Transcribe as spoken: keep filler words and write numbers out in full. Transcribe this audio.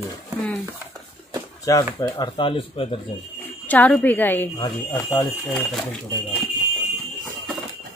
हम्म। चार रुपये, अड़तालीस रुपये दर्जन। चार रुपये का ये? हाँ जी, अड़तालीस रुपये दर्जन पड़ेगा।